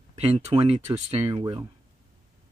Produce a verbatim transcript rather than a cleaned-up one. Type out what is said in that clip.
Pin twenty to steering wheel.